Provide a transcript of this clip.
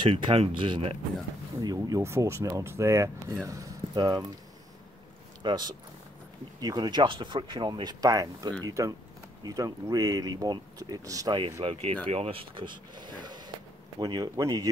Two cones, isn't it? Yeah. You're forcing it onto there. Yeah. You can adjust the friction on this band, but you don't really want it to stay in low gear, to be honest, because when you're